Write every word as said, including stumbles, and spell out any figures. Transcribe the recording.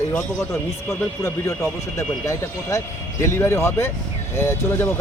এই অল্প কত মিস করবেন, পুরো ভিডিওটা অবশ্যই দেখবেন। গাড়িটা কোথায় ডেলিভারি হবে, চলে যাবো।